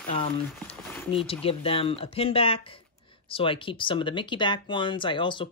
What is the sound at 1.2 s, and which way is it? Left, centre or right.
Speech, centre.